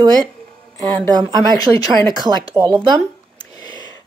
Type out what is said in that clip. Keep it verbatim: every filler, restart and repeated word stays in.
It, and um, I'm actually trying to collect all of them.